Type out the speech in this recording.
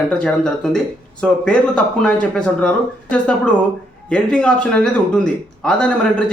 Enter చేయడం జరుగుతుంది. So పేర్లు తప్పు ఉన్నాయని చెప్పేసి అంటున్నారు. చేసేటప్పుడు ఎడిటింగ్ ఆప్షన్ అనేది ఉంటుంది. Aadhaar number enter.